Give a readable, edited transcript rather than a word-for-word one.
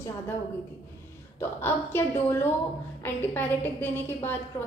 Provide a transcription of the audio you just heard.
ज़्यादा हो गई थी। तो अब क्या डोलो एंटीपायरेटिक देने के बाद